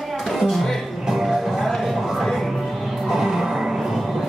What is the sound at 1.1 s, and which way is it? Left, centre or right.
Music, centre.